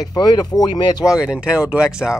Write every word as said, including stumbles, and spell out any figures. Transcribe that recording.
Like thirty to forty minutes longer than Nintendo Directs out.